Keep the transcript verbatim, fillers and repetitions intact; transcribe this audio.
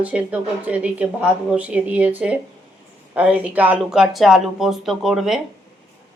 সেদ্ধ করছে, এদিকে ভাত বসিয়ে দিয়েছে, আর এদিকে আলু কাটছে, আলু পোস্ত করবে।